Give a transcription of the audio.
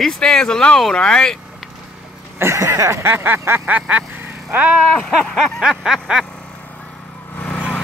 He stands alone, all right?